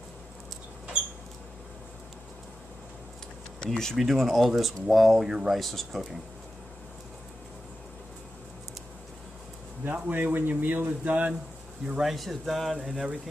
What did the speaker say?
And you should be doing all this while your rice is cooking. That way when your meal is done, your rice is done, and everything.